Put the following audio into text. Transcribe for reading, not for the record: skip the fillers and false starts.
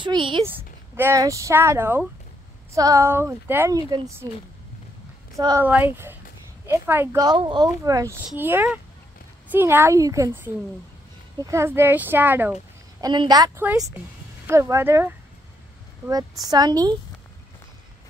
Trees, their shadow, so then you can see. So like, if I go over here, see, now you can see me because there's shadow. And in that place, good weather with sunny.